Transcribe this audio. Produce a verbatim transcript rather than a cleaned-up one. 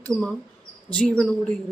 ஆத்துமா ஜீவனோடு.